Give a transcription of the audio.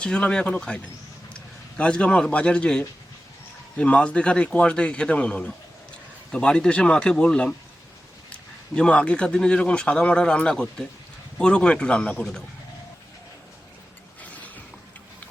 ঝোল আমি এখনও খাই নাই। তো আজকে আমার বাজারে যেয়ে এই মাছ দেখার এই কোয়াশ দেখে খেতে মন হলো। তো বাড়িতে এসে মাকে বললাম যে মা, আগেকার দিনে যেরকম সাদা মাটা রান্না করতে ওরকম একটু রান্না করে দাও।